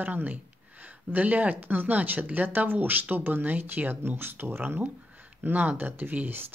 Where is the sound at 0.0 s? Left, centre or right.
Right.